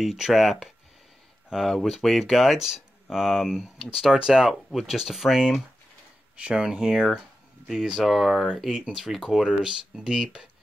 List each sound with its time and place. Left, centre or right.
0.0 s speech: centre
6.3 s speech: centre